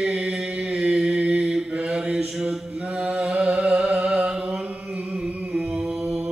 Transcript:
ܦܪܝܫܘܬ ܢܓܘܢ.